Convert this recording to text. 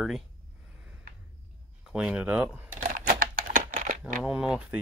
Dirty. Clean it up. I don't know if the